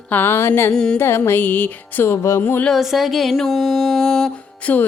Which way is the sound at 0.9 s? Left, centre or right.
Left.